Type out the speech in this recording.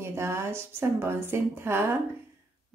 13번 센터.